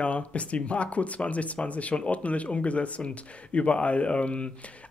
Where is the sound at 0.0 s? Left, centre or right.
Left.